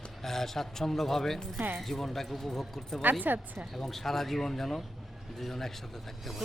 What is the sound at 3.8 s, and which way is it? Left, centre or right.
Speech, centre.